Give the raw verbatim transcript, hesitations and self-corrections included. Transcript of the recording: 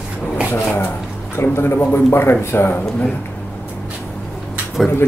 Sa kalau tengah bang barang bisa.